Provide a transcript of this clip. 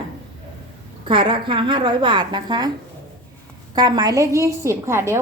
ค่ะราคา500 บาทนะคะ ค่ะหมายเลข20ค่ะเดี๋ยว